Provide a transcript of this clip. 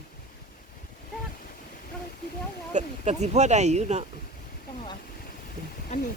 ก็สิพอได้อยู่เนาะ จังหวะ อันนี้